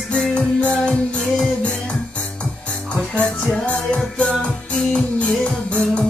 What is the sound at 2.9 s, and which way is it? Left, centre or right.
Music, left.